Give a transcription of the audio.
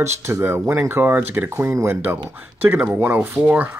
To the winning cards, get a queen win double. Ticket number 104.